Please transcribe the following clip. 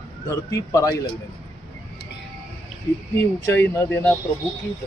धरती पराई लगने लगी. इतनी ऊंचाई न देना प्रभु की.